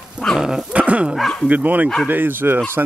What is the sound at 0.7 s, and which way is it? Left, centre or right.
Dog, right.